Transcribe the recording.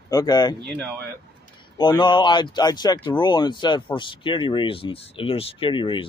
Okay. And you know it. Well, no, I checked the rule and it said for security reasons. If there's security reasons.